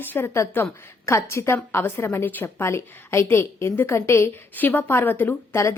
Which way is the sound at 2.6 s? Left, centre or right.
Left.